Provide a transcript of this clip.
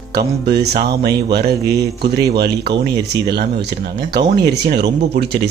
கம்பு, சாமை, வரகு, குதிரைவாலி, கவுனி அரிசி இதெல்லாமே வச்சிருந்தாங்க. கவுனி அரிசி எனக்கு ரொம்ப பிடிச்ச.